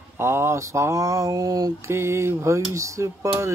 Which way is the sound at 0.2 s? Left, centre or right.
Right.